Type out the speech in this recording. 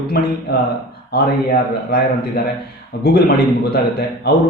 Rukmani RIAR Rayar ಅಂತಿದ್ದಾರೆ. Google ಮಾಡಿ ನಿಮ್ಗೆ ಗೊತ್ತಾಗುತ್ತೆ. ಅವರು.